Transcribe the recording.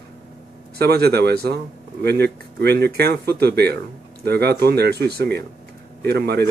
세 번째 대화에서 when you can foot the bill, 너가 돈 낼 수 있으면 이런 말이.